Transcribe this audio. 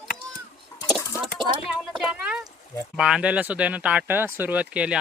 बांधायला सुद्धा ना ताट सुरुवात केली.